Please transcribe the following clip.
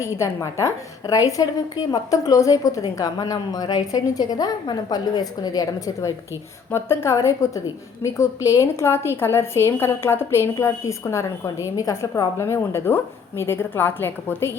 ఇదనమాట. Right side వైపుకి మొత్తం క్లోజ్ అయిపోతుంది. ఇంకా మనం రైట్ సైడ్ నుంచే కదా మనం పళ్ళు వేసుకునేది, ఎడమ చేతి వైపుకి మొత్తం కవర్ అయిపోతుంది. మీకు ప్లెయిన్ క్లాత్, ఈ colour same colour cloth plain cloth తీసుకున్నారనుకోండి, మీకు అసలు ప్రాబ్లమే ఉండదు మీ దగ్గర క్లాత్ లేకపోతే.